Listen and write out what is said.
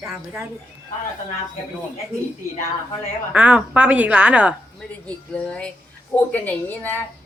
ด่าไม่ได้ลูก ป้ารัตนาแกไปหยิกไอ้ตีตีดาเขาแล้วอ่ะ อ้าวป้าไปหยิกหลานเหรอ ไม่ได้หยิกเลย พูดกันอย่างนี้นะ